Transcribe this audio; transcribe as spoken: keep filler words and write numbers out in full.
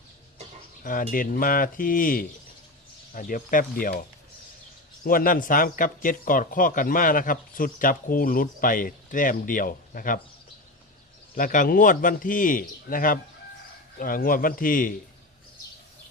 อ่าเด่นมาที่ อ่าเดี๋ยวแป๊บเดียว งวดนั่นสามกับเจ็ดกอดข้อกันมานะครับ สุดจับคู่หลุดไปแต้มเดียวนะครับ แล้วก็งวดวันที่นะครับ อ่างวดวันที่